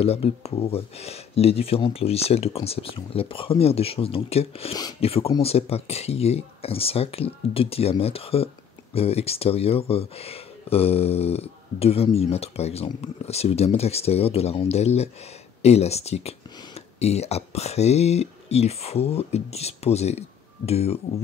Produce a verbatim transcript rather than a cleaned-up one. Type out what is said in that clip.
Valable pour les différents logiciels de conception. La première des choses, donc, il faut commencer par créer un cercle de diamètre euh, extérieur euh, euh, de vingt millimètres par exemple. C'est le diamètre extérieur de la rondelle élastique. Et après, il faut disposer de